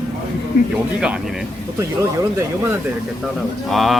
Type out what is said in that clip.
여기가 아니네. 보통 이런 데 요만한 데 이렇게 따라오지. 아.